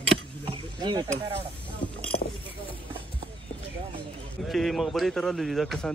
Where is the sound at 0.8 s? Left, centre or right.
Centre.